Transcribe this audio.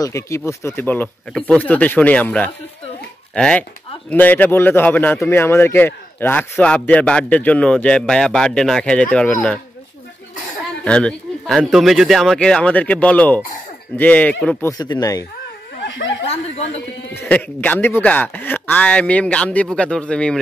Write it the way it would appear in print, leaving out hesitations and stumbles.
কালকে কি প্রস্তুতি বলো, একটু প্রস্তুতি শুনি আমরা। হ্যাঁ না, এটা বললে তো হবে না, তুমি আমাদেরকে রাখছো আবদিয়ার বার্থডের জন্য যে ভাইয়া বার্থডে না খেয়ে যেতে পারবেন না। তুমি যদি আমাদেরকে বলো যে কোনো প্রস্তুতি নাই। গান্ধী পোকা, আয় মিম, গান্ধী পোকা ধরছে মিম।